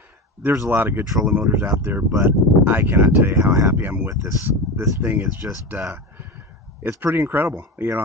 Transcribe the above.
There's a lot of good trolling motors out there, but I cannot tell you how happy I'm with this. This thing is just, it's pretty incredible. You know,